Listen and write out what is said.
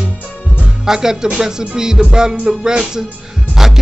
I got the recipe, the bottle of resin. I can.